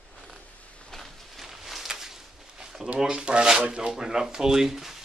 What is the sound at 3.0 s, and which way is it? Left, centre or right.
Speech, right.